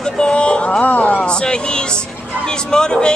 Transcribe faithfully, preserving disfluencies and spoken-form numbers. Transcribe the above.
The ball. Oh. So he's he's motivated.